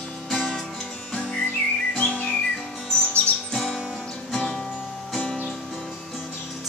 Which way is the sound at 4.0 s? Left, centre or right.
Left.